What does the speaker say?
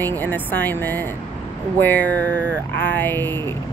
An assignment where I